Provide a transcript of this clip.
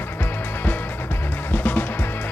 (no speech)